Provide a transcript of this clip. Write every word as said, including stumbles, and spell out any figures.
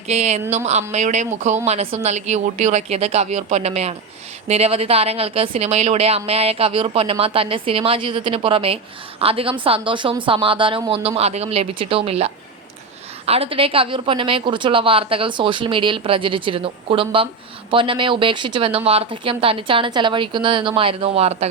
എന്നും അമ്മയുടെ മുഖവും മനസ്സും നൽകി ഊട്ടിയുറക്കിയത് കവിയൂർ പൊന്നമ്മയാണ്. നിരവധി താരങ്ങൾക്ക് സിനിമയിലൂടെ അമ്മയായ കവിയൂർ പൊന്നമ്മ തന്റെ സിനിമാ ജീവിതത്തിന് പുറമെ അധികം സന്തോഷവും സമാധാനവും ഒന്നും അധികം ലഭിച്ചിട്ടുമില്ല. അടുത്തിടെ കവിയൂർ പൊന്നമ്മയെക്കുറിച്ചുള്ള വാർത്തകൾ സോഷ്യൽ മീഡിയയിൽ പ്രചരിച്ചിരുന്നു. കുടുംബം പൊന്നമ്മയെ ഉപേക്ഷിച്ചുവെന്നും വാർദ്ധക്യം തനിച്ചാണ് ചെലവഴിക്കുന്നതെന്നുമായിരുന്നു വാർത്തകൾ.